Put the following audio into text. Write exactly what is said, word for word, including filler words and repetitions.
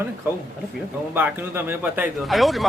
ને ખાવું. અરે પીઓ. તો હું બાકીનું તમે પતાવી દો.